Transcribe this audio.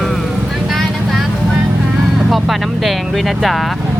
นั่งได้นะจ๊ะตู้ว่างค่ะ กระเพาะปลาน้ำแดงด้วยนะจ๊ะ